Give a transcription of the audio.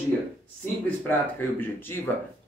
Simples, prática e objetiva.